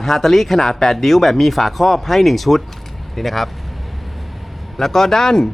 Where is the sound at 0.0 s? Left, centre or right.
Centre.